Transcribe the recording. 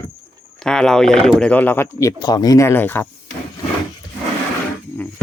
ถ้าเราจะอยู่ในรถเราก็หยิบของนี้ได้เลยครับ